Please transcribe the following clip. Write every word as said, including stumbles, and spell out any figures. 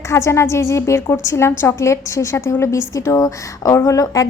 খাজানা যে যে বের করছিলাম চকলেট, সেই সাথে হলো বিস্কিটও ওর হলো এক।